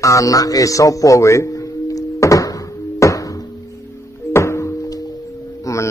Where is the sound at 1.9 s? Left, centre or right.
Left.